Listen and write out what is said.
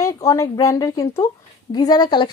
অনেক ব্র্যান্ডের কিন্তু গিজারের কালেকশন।